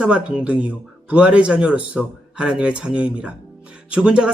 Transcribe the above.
동등이요 부활의 자녀로서 하나님의 자녀임이라. 죽은 자가